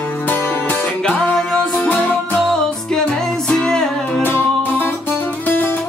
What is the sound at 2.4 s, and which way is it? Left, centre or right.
Music, centre.